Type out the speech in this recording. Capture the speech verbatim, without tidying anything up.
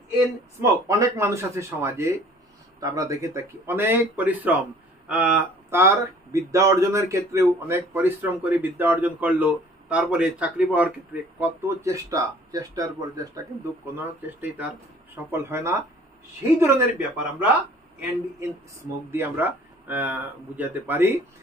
In smoke. অনেক মানুষ আছে সমাজে, তা আমরা দেখে থাকি অনেক পরিশ্রম, তার বিদ্যা অর্জনের ক্ষেত্রেও অনেক পরিশ্রম করে বিদ্যা অর্জন করলো, তারপরে চাকরি পাওয়ার ক্ষেত্রে কত চেষ্টা, চেষ্টার পর চেষ্টা, কিন্তু কোনো চেষ্টাই তার সফল হয় না। সেই ধরনের ব্যাপার আমরা and in smoke দিয়ে আমরা বুঝাতে পারি।